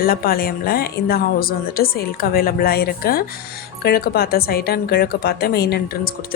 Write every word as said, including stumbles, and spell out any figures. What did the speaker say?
வெள்ளப்பாளையமில் இந்த ஹவுஸ் வந்துட்டு சேல்க்கு அவைலபிளாக இருக்குது. கிழக்கு பார்த்த சைட் அண்ட் கிழக்கு பார்த்த மெயின் என்ட்ரன்ஸ் கொடுத்து.